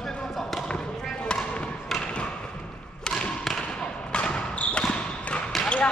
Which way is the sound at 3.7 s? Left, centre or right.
Left.